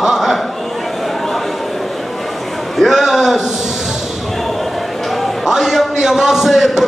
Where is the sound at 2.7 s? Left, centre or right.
Centre.